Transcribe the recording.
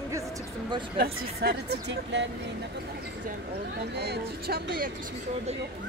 Gözü çıksın, boş ver. Şu sarı çiçekler ne kadar güzel orada. Evet, şu çam da yakışmış, orada yok mu?